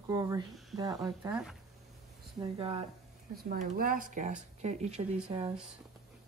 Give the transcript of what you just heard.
Go over that like that. So then I got, here's my last gasket. Each of these has.